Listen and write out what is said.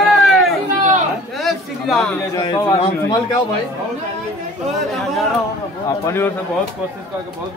जय श्री राम। संभाल के आओ भाई। अपनी ओर से बहुत कोशिश करके बहुत।